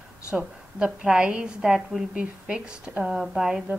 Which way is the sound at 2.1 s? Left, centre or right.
Centre.